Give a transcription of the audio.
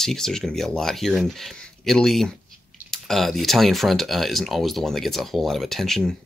Because there's going to be a lot here in Italy. The Italian front isn't always the one that gets a whole lot of attention.